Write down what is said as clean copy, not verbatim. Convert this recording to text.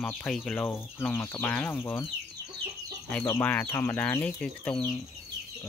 20គីឡូក្នុងមួយក្បាលបងប្អូន។ ហើយបបាធម្មតានេះគឺខ្ទង់